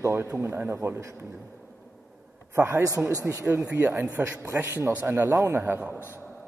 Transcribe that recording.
Deutungen eine Rolle spielen. Verheißung ist nicht irgendwie ein Versprechen aus einer Laune heraus.